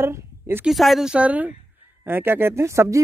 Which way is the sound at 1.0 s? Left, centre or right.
Right.